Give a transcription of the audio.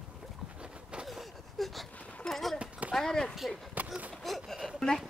Vad är det? Vad är det?